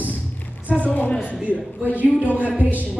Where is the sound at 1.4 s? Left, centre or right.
Right.